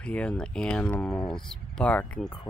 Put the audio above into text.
Hearing the animals barking.